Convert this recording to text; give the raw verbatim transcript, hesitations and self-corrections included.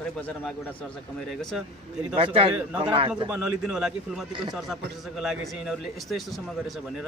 बजारमा एउटा चर्चा कमाइरहेको छ। फेरि दर्शकहरूले नकारात्मक रूपमा नलिदिनु होला कि फुलमतीको चर्चा परिचर्चाको लागि चाहिँ यिनीहरूले यस्तो यस्तोसम्म गरेछ भनेर।